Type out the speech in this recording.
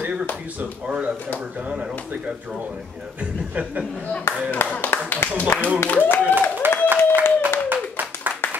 Favorite piece of art I've ever done. I don't think I've drawn it yet. I'm my own worst critic.